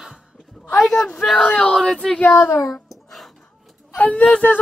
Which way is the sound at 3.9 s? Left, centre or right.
Left.